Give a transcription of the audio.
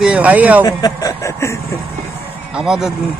ଭାଇ। ଆଉ ଆମର।